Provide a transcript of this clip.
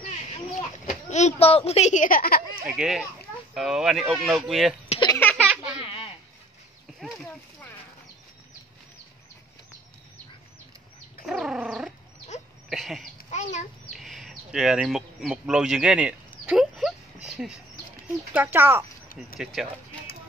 ពកវា អីគេអូអានេះអុកណុកវា ជានេះមុខលយជាងគេនេះ ចច ចច។